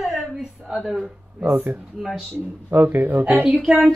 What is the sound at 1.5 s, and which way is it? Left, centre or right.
Speech, right.